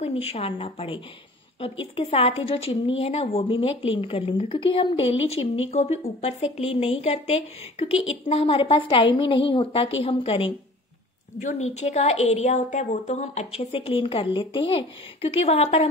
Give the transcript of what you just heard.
कोई निशान ना पड़े। अब इसके साथ ही जो चिमनी है ना वो भी मैं क्लीन कर लूँगी, क्योंकि हम डेली चिमनी को भी ऊपर से क्लीन नहीं करते, क्योंकि इतना हमारे पास टाइम ही नहीं होता कि हम करें। जो नीचे का एरिया होता है वो तो हम अच्छे से क्लीन कर लेते हैं, क्योंकि वहाँ पर।